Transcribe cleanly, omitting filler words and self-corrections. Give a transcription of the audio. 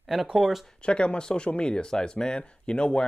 And of course, check out my social media sites, man. You know where